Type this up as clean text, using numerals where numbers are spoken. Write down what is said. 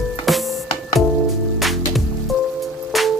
(no speech)